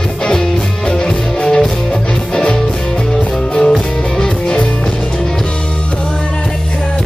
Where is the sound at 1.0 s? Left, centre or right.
Left.